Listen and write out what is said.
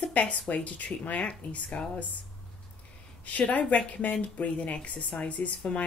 The best way to treat my acne scars? Should I recommend breathing exercises for my